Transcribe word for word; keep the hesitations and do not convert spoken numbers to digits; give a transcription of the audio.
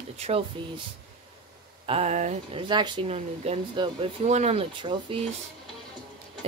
The trophies, uh, there's actually no new guns though, but if you went on the trophies,